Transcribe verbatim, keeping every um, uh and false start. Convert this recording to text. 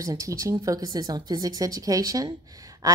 In Teaching focuses on physics education.